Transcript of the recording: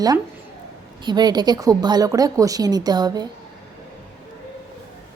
এবার এটাকে খুব ভালো করে কষিয়ে নিতে হবে।